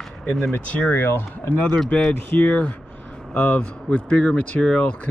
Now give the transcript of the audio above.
in the material. Another bed here with bigger material.